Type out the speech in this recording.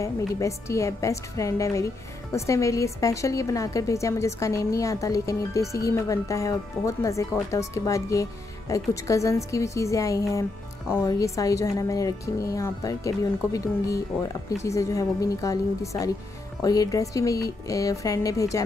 मेरी बेस्टी है, best friend है मेरी, उसने मेरे लिए स्पेशल ये बनाकर भेजा। मुझे इसका नेम नहीं आता, लेकिन ये देसी घी में बनता है और बहुत मज़े का होता है। उसके बाद ये कुछ कज़न्स की भी चीज़ें आई हैं और ये सारी जो है ना मैंने रखी हुई हैं यहाँ पर कि अभी उनको भी दूँगी और अपनी चीज़ें जो है वो भी निकाली हुई थी सारी। और ये ड्रेस भी मेरी फ्रेंड ने भेजा है।